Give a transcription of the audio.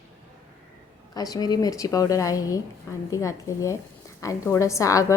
काश्मीरी मिरची पावडर आहे ही आणि ती घातलेली आहे. आणि थोडंसं आगळ.